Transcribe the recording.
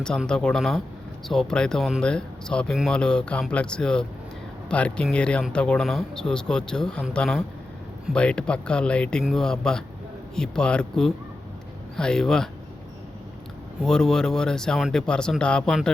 అంతా కూడాను సూపర్ అయితే ఉంది. Shopping mall complex parking area అంతా కూడాను చూసుకోవచ్చు. అంతాను బయట పక్క లైటింగ్. అబ్బా ఈ పార్కు అయ్యా ఓరు ఓరు ఓరు 70% ఆఫ్ అంట.